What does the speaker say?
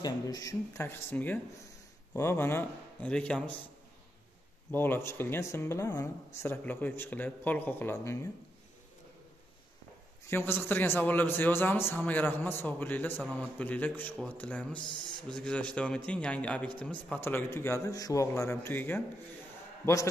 Bo'lishi uchun tag qismiga va mana rekamiz bog'lab chiqilgan sim bilan mana siraplar qo'yib chiqilyapti, pol qoqiladi bunga. Kim qiziqtirgan savollar bo'lsa yozamiz. Hammaga rahmat, sog' bo'linglar, salomat bo'linglar, kuch-quvvat tilaymiz. Bizni kuzatishda davom eting. Yangi obyektimiz patologi tugadi, shuvoqlari ham tugagan. Boshqa.